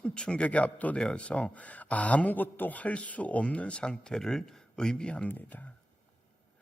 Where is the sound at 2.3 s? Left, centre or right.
Left; by 5.1 s centre.